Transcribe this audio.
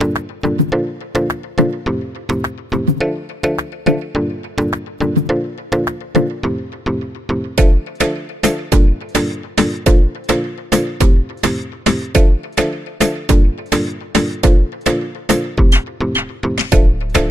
(no speech)